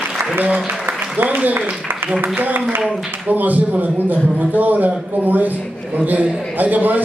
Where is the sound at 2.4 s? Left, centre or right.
Right.